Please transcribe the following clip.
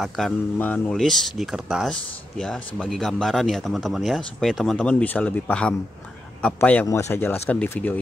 Akan menulis di kertas ya sebagai gambaran ya teman-teman ya, supaya teman-teman bisa lebih paham apa yang mau saya jelaskan di video ini.